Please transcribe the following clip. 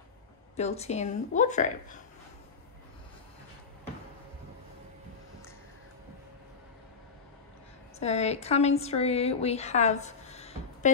Built-in wardrobe. So coming through, we have